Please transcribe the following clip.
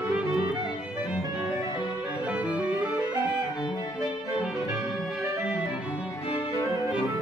(no speech)